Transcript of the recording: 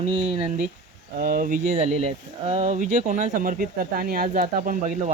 दोन्ही नंदी विजय झालेले आहेत. विजय कोणाला समर्पित करता आणि आज आता आपण बघितलं.